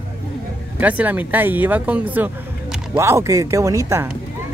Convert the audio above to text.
Casi la mitad y iba con su... ¡Wow! Qué bonita.